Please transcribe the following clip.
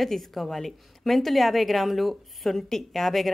తీసుకోవాలి. మెంతులు 50 గ్రాములు, శొంఠి 50